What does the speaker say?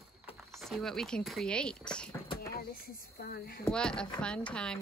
See what we can create. Yeah, this is fun. What a fun time.